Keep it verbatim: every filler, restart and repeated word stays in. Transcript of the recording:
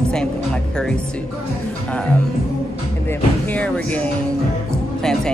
Same thing like curry soup. Um, and then from here we're getting plantain.